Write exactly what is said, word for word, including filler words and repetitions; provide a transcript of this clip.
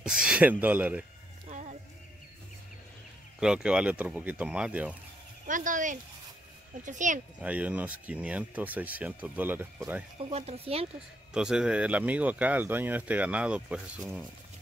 cien dólares. Creo que vale otro poquito más, Diego. ¿Cuánto ven? ochocientos. Hay unos quinientos, seiscientos dólares por ahí. O cuatrocientos. Entonces el amigo acá, el dueño de este ganado, pues es un...